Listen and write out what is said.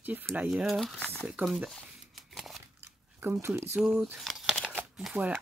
Petit flyer, c'est comme tous les autres. Voilà.